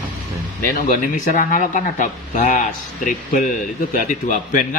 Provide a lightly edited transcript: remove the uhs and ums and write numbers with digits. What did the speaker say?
Nek nggone mixer analog kan ada bass, treble, itu berarti dua band.